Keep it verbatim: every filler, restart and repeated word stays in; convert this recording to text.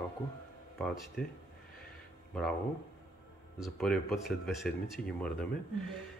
Малко палците. Браво. За първи път след две седмици ги мърдаме. Да.